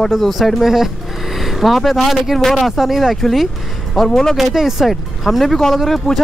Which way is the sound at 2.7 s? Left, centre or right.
Centre.